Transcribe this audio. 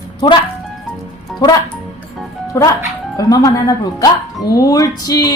돌아! 돌아! 돌아! 얼마만에 하나 볼까? 옳지.